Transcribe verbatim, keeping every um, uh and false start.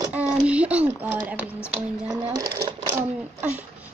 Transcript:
Um, oh god, everything's falling down now. Um, I.